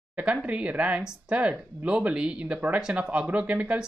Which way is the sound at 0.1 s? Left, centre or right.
Centre.